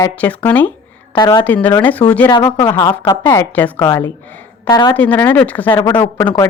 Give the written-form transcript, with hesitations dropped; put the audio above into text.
Add చేసుకొని తర్వాత ఇందులోనే సూజీ రవ్వ ఒక half cup add చేసుకోవాలి. తర్వాత ఇందులోనే రుచికి సరిపడా ఉప్పును కూడా.